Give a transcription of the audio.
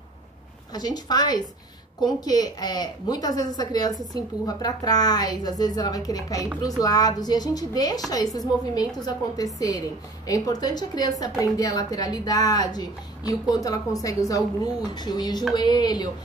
A gente faz com que muitas vezes essa criança se empurra para trás, às vezes ela vai querer cair para os lados e a gente deixa esses movimentos acontecerem. É importante a criança aprender a lateralidade e o quanto ela consegue usar o glúteo e o joelho.